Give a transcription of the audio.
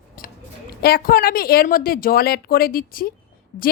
এখন আমি এর মধ্যে জল অ্যাড করে দিচ্ছি।